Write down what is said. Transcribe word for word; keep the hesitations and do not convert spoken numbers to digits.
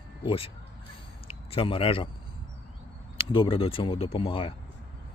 Ось ця мережа добре до цього допомагає.